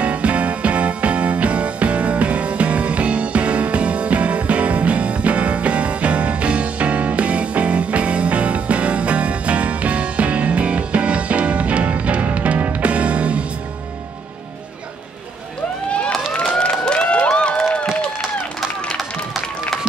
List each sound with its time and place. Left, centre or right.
0.0 s music: right
16.4 s a sound: left
18.9 s run: centre